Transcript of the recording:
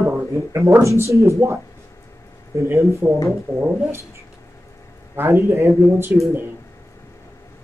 An emergency is what? An informal oral message. I need an ambulance here now.